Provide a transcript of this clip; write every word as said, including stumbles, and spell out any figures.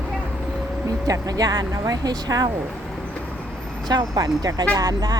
มีจักรยานเอาไว้ให้เช่า เช่าปั่นจักรยานได้